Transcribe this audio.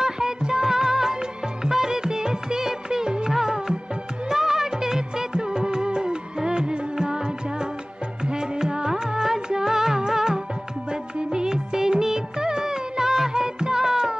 है चांद, परदेसी पिया लौट के तू घर आजा, घर आजा। बदली से निकला है चांद।